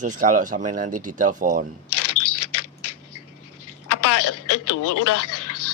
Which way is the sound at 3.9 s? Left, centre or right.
Left.